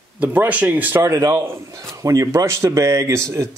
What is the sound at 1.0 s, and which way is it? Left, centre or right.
A man's voice, right.